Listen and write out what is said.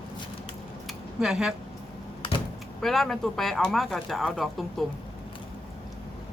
เนี่ยเฮ็ด เวลาแม่ตูไปเอามากก็จะเอาดอกตุ่มๆ